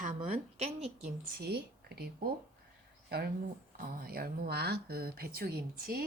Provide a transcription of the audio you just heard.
담은 깻잎김치, 그리고 열무와 그 배추김치.